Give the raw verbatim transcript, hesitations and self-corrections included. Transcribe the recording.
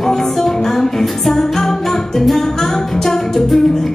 Also, I'm sorry, I'm not denying, I'm trying to prove.